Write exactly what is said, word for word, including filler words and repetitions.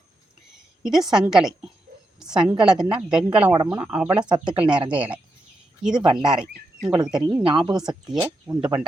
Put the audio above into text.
இது சங்கலை. சங்கலதுன்னா வெண்கலம் உடம்புன்னு அவ்வளோ சத்துக்கள் நிறைஞ்ச இலை. இது வல்லாரை. உங்களுக்கு தெரியும், ஞாபக சக்தியை உண்டு பண்ணுற.